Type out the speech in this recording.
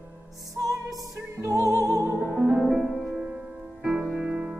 Som slår.